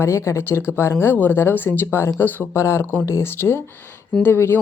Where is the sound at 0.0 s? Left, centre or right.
Left.